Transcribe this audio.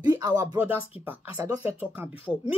Be our brother's keeper, as I don first talk am before. Me.